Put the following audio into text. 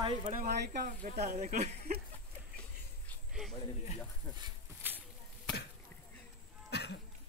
भाई, बड़े भाई का बेटा है देखो। बड़े भैया।